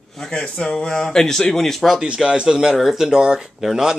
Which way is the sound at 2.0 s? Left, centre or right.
Centre.